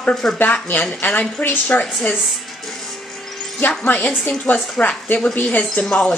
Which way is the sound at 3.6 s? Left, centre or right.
Left.